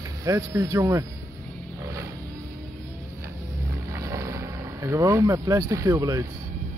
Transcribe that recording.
Headspeed, jongen. En gewoon met plastic tailblades.